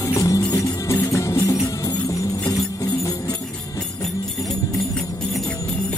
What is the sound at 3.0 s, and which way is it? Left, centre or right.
Music, left.